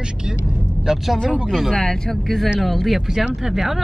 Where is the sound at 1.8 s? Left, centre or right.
Centre.